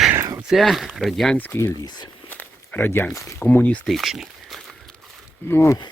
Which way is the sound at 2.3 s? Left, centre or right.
Left.